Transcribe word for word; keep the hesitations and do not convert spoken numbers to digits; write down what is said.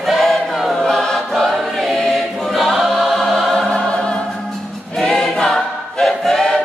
Whenua taurikura. Ina te.